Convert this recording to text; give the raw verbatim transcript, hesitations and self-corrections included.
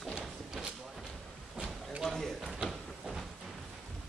And one here.